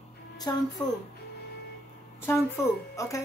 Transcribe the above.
Chung Fu. Chung Fu, okay?